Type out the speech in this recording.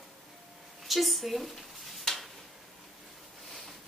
Часы.